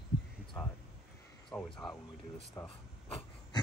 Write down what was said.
It's hot. It's always hot when we do this stuff.